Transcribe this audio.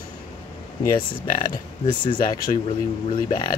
Yes, this is bad. This is actually really, really bad.